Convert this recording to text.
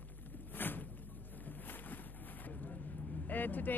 Today.